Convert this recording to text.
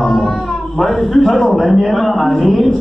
Meine Füße. Pvlulv́m íe ma ani.